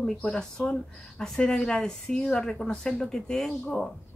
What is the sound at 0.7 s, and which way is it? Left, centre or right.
Speech, centre.